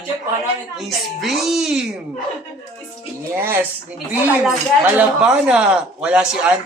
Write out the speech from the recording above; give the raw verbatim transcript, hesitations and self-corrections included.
Miss Beam! Yes, ni Beam Malabana. Wala si Auntie.